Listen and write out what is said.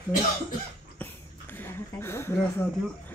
Gracias a Dios.